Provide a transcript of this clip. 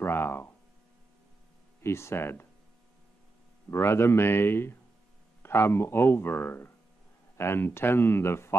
Brow. He said, "Brother May, come over and tend the